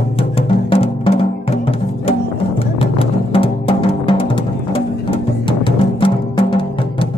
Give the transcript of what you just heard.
(no speech)